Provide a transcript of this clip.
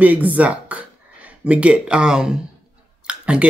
Be exact, I get